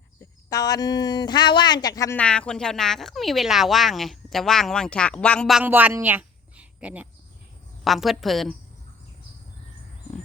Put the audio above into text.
ตอนถ้าว่างจากทำนาคนชาวนาก็มีเวลาว่างไงจะว่างว่างช้าว่างบางวันไง ก็เนี่ย ความเพลิดเพลิน